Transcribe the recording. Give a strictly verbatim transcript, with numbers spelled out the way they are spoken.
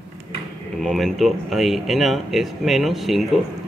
El momento ahí en A es menos cinco.